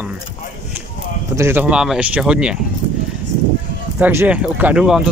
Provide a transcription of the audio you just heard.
Protože toho máme ještě hodně. Takže ukážu vám to.